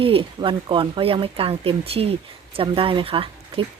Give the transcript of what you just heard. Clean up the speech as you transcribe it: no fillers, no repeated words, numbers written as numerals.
วันก่อนเขายังไม่กางเต็มที่จำได้ไหมคะ คลิป